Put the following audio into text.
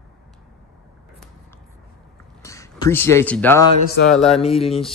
Appreciate you, dog. That's all I needed and